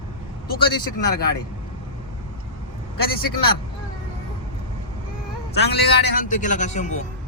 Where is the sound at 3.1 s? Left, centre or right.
Left.